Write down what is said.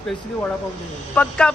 Specially vada pav के लिए। पक्का।